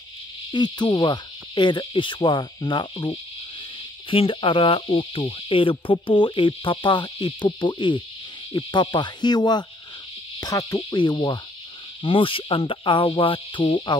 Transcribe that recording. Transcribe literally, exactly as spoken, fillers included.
I tuwa era iswa na ru. Kind ara utu era popo e papa i popo e. I papa hiwa patu iwa. Mush and awa tu.